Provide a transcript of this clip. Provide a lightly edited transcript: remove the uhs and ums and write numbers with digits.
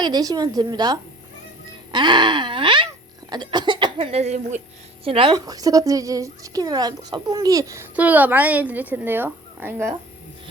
내시면 됩니다. 네, 지금 목이 지금 라면 먹고 있어가지고 이제 치킨을 선풍기 소리가 많이 들릴 텐데요. 아닌가요?